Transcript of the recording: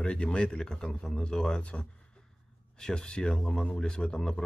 Ready-made, или как оно там называется. Сейчас все ломанулись в этом направлении.